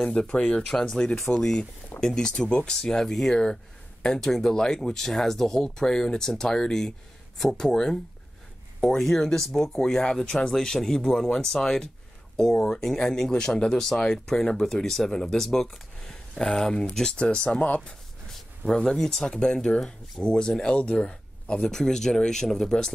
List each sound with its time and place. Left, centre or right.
0.0 s speech: centre
17.2 s speech: left
18.7 s speech: centre